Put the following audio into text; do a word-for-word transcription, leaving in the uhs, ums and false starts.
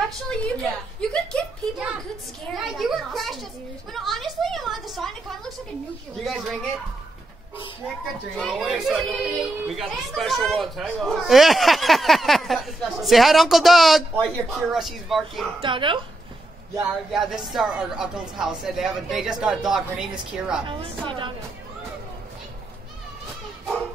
Actually, you could Yeah. you could give people Yeah. a good scare. Yeah, you were crashed. But honestly, on the sign, it kind of looks like a nuclear. You guys ring it? Trick or treat. Oh, wait a second. We got the special ones. Hang on. Say hi to Uncle Doug. Oh, I hear Kira, she's barking. Doggo? Yeah, yeah, this is our, our uncle's house, and they have a, they just got a dog. Her name is Kira. I want to see Doggo.